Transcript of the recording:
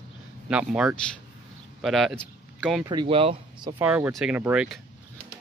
not March. But it's going pretty well so far. We're taking a break.